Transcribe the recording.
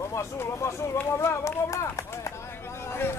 Vamos azul, vamos azul, vamos a hablar, vamos a hablar.